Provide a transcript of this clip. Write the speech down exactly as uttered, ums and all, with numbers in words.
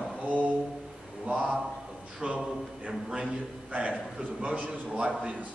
A whole lot of trouble and bring it fast, because emotions are like this.